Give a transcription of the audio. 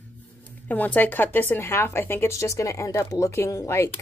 And once I cut this in half, I think it's just going to end up looking like